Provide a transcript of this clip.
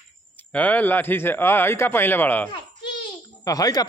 ए लाठी से आ हई का पहिले बड़ा हई का।